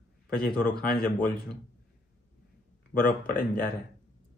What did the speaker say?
પછી થોડુંક સાંજે બોલશું, બરફ પડે ને ત્યારે.